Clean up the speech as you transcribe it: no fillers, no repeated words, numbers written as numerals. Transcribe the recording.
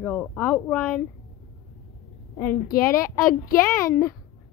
Go outrun and get it again.